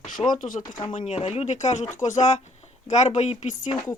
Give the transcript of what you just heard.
Що то за така манера? Люди кажуть, коза гарбає підстілку.